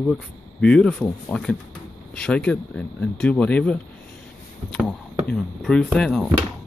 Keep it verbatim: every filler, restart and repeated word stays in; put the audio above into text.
Work beautiful. I can shake it and, and do whatever. I'll even prove that. I'll